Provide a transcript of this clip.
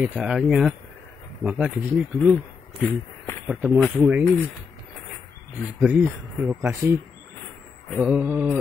Pedaannya, maka di sini dulu di pertemuan sungai ini diberi lokasi.